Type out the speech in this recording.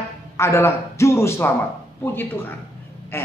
adalah Juru Selamat. Puji Tuhan.